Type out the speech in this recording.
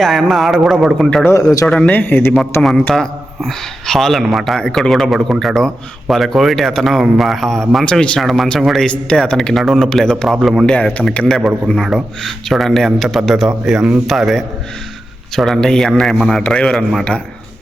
ఆ అన్న ఆడ కూడా పడుకుంటాడు. చూడండి, ఇది మొత్తం అంతా హాల్ అనమాట. ఇక్కడ కూడా పడుకుంటాడు. వాళ్ళ కోవిడ్ అతను మంచం ఇచ్చినాడు. మంచం కూడా ఇస్తే అతనికి నడుము నొప్పులు ఏదో ప్రాబ్లం ఉండి అతను కిందే పడుకుంటున్నాడు. చూడండి ఎంత పెద్దదో ఇదంతా అదే. చూడండి, ఈ అన్నయ్య మన డ్రైవర్ అనమాట.